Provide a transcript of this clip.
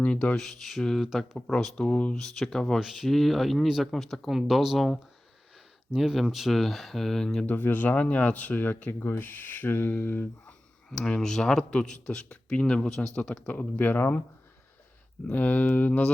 Dość tak po prostu z ciekawości, a inni z jakąś taką dozą, nie wiem, czy niedowierzania, czy jakiegoś, nie wiem, żartu, czy też kpiny, bo często tak to odbieram. Na